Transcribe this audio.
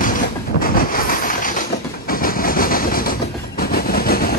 (no speech)